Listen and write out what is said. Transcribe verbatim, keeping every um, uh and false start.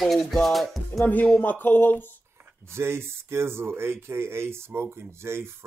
God, and I'm here with my co-host, Jay Skizzle, A K A Smoking Jay.